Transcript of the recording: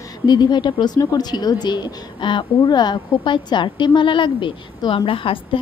দিদিভাইটা প্রশ্ন করছিল যে ওর খোপায় 4টে মালা লাগবে, তো আমরা হাসতে।